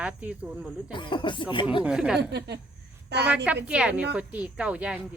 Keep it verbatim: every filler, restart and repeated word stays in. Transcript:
สี่ศูนย์บ่รู้จังไดก็บ่รู้คือกัน แต่ว่ากับแก่นี่ก็ตีเก้าอย่างเดียว.